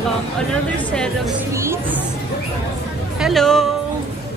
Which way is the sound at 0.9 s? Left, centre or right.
Centre.